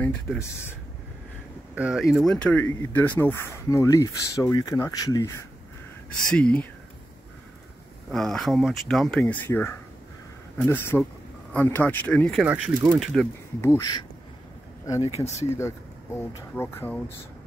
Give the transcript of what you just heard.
There's in the winter there's no leaves, so you can actually see how much dumping is here. And this is untouched, and you can actually go into the bush and you can see the old rockhounds.